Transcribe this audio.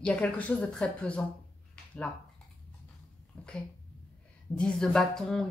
Il y a quelque chose de très pesant, là. Ok. 10 de bâton,